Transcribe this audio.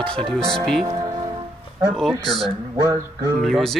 مدخل USB، aux، music.